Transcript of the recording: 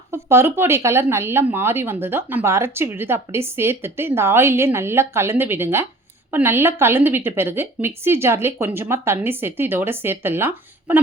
இப்போ பருப்போடைய கலர் நல்லா மாறி வந்ததும் நம்ம அரைச்சி விழுது அப்படியே சேர்த்துட்டு இந்த ஆயிலே நல்லா கலந்து விடுங்க. இப்போ நல்லா கலந்து விட்ட பிறகு மிக்சி ஜார்லேயே கொஞ்சமாக தண்ணி சேர்த்து இதோட சேர்த்துடலாம். இப்போ நம்ம